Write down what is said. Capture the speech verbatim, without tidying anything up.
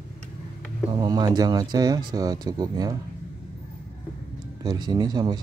Memanjang aja ya secukupnya, dari sini sampai